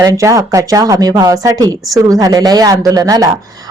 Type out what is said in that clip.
हक्काच्या हमीभावासाठी सुरू झालेल्या या आंदोलनाला.